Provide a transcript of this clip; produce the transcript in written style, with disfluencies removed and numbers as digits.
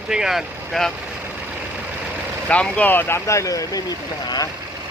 ใช้งานนะครับ ดำก็ดำได้เลยไม่มีปัญหา